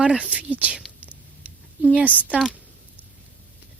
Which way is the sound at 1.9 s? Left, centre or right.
Right.